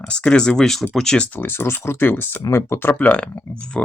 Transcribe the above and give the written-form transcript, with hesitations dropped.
Скризи вийшли, почистились, розкрутилися. Ми потрапляємо в